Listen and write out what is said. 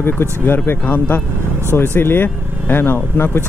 भी कुछ घर पे काम था, सो इसीलिए है ना उतना कुछ।